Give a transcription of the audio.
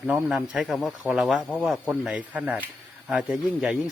น้อมนำใช้คำว่าคารวะ เพราะว่าคนไหนขนาดอาจจะยิ่งใหญ่ยิ่ง